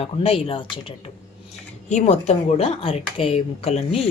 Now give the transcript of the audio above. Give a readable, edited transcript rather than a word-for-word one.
కాకుండా ఇలా వచ్చేటట్టు. ఈ మొత్తం కూడా అరటికాయ ముక్కలన్నీ.